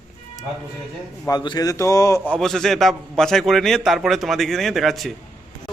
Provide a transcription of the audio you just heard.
ভাত বসে গেছে। ভাত বসে গেছে। তো অবশেষে এটা বাছাই করে নিয়ে তারপরে তোমাদেরকে নিয়ে দেখাচ্ছি।